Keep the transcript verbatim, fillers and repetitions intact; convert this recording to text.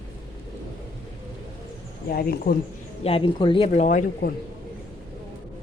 ยายเป็นคน ยายเป็นคนเรียบร้อยทุกคน